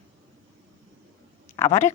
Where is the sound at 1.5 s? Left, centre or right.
Centre.